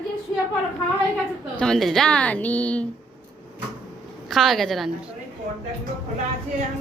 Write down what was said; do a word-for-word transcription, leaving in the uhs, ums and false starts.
শুয়ে পড়ো, খাওয়া হয়ে গেছে তো। আমাদের রানী খাওয়া গেছে, রানী। পর্দাগুলো খোলা আছে।